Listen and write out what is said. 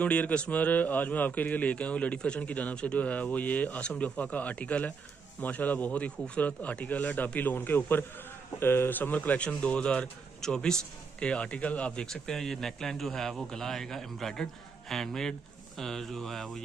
Dear customer, आज मैं आपके लिए लेके आया हूँ लेडी फैशन की जानिब से जो है वो ये आसम जोफा का आर्टिकल है। माशाल्लाह बहुत ही खूबसूरत आर्टिकल है, डाबी लोन के ऊपर समर कलेक्शन 2024 के आर्टिकल आप देख सकते हैं। ये नेकलाइन जो है वो गला आएगा एम्ब्रॉयडर्ड हैंडमेड जो है वो।